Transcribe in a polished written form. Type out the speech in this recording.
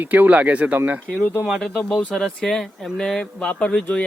કેવું લાગે છે તમને? ખેડૂતો માટે તો બહુ સરસ છે, એમને વાપરવી જ જોઈએ.